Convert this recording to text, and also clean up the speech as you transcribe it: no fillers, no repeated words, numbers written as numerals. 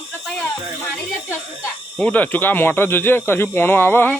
હું તો ચુકા મોટર જોજે, કશું પોણો આવે હે.